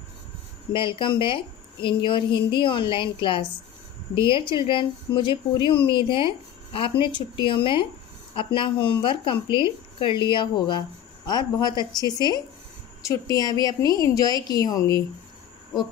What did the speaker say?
Welcome back in your Hindi online class. Dear children, मुझे पूरी उम्मीद है आपने छुट्टियों में अपना होमवर्क कंप्लीट कर लिया होगा और बहुत अच्छे से छुट्टियां भी अपनी इंजॉय की होंगी।